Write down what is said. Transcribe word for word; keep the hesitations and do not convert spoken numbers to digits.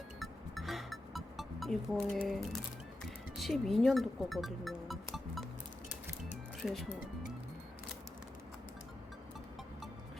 이거에 십이 년도 거거든요. 그래서.